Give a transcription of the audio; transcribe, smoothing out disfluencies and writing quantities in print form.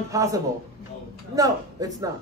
Possible? No, it's not.